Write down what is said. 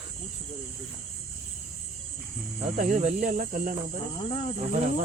அதான் இது வெள்ளையெல்லாம் கல்யாணம் பாரு.